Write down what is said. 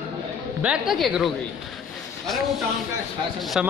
Bag का क्या करोगे? अरे वो टांग का।